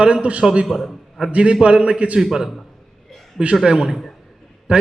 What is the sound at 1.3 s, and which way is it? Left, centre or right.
Speech, right.